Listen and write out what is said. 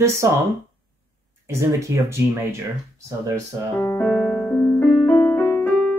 This song is in the key of G major, so there's a.